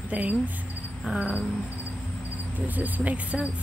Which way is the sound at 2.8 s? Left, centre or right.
Right.